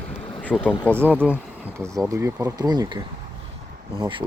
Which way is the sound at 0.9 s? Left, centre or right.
Centre.